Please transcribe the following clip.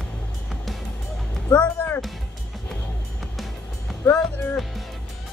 Further! Further!